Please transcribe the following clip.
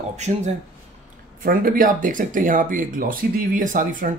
Options हैं। Front पे भी आप देख सकते हैं, यहाँ पे एक ग्लॉसी दी हुई है सारी फ्रंट।